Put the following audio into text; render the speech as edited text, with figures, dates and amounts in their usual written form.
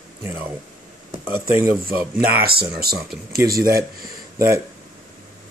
You know, a thing of niacin or something. Gives you that.